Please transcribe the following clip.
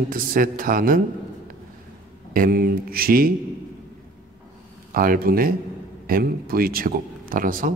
세타는 mg r분의 mv 제곱. 따라서.